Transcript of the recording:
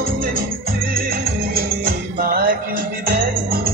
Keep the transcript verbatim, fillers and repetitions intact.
طمنتني معاك البداية.